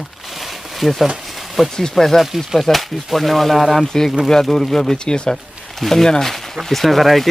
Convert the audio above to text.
ये सब 25 पैसा 30 पैसा पीस पड़ने वाला है, आराम से 1 रुपया 2 रुपया बेचिए सर, समझे ना। इसमें वैरायटी।